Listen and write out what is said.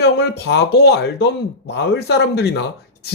명을 과거 알던 마을 사람들이나